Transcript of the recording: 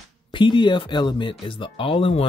PDFelement is the all-in-one